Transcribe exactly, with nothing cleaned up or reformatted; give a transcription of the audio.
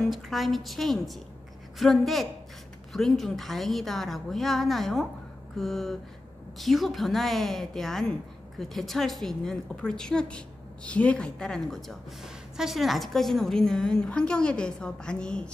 Climate change. 그런데 불행 중 다행이다라고 해야 하나요? 그 기후 변화에 대한 그 대처할 수 있는 opportunity, 기회가 있다라는 거죠. 사실은 아직까지는 우리는 환경에 대해서 많이.